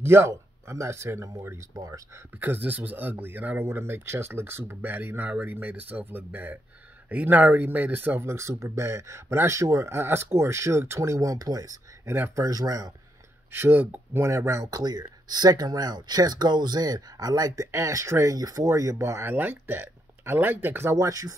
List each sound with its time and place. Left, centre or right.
0.0 s speech: right
1.7 s speech: right
2.4 s speech: right
8.3 s speech: right
13.5 s speech: right
14.2 s speech: right
14.8 s speech: right
17.6 s speech: right
18.7 s speech: right
19.2 s speech: right